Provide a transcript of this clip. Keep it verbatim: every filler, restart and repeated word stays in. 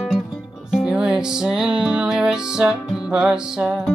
A few weeks in, we were side by side.